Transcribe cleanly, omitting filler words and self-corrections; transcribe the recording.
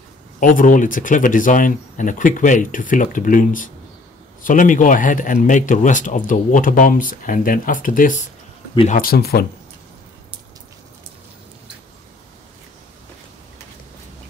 Overall, it's a clever design and a quick way to fill up the balloons. So let me go ahead and make the rest of the water bombs, and then after this, we'll have some fun.